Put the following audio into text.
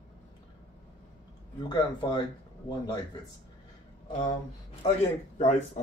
You can find one like this. Again, guys,